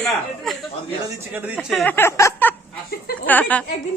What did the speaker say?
কেটে দিচ্ছে, কেটে দিচ্ছে। একদিন।